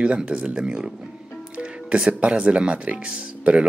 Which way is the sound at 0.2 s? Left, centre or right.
Right.